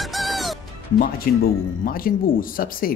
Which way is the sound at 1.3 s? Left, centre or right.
Left.